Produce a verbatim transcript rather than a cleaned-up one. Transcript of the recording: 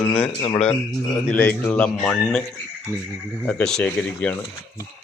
നിന്ന് നമ്മുടെ ഇതിലേക്കുള്ള മണ്ണ് ഒക്കെ ശേഖരിക്കുകയാണ്.